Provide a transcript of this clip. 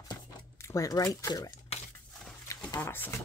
Went right through it. Awesome.